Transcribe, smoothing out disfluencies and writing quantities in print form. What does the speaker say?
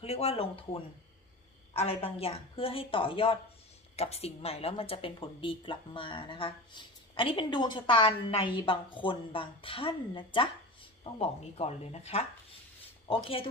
เขาเรียกว่าลงทุน อะไรบางอย่างเพื่อให้ต่อยอดกับสิ่งใหม่แล้วมันจะเป็นผลดีกลับมานะคะ อันนี้เป็นดวงชะตาในบางคนบางท่านนะจ๊ะ ต้องบอกนี้ก่อนเลยนะคะ โอเคทุก